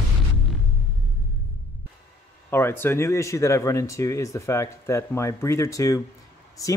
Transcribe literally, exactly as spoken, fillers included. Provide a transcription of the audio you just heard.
All right, so a new issue that I've run into is the fact that my breather tube seems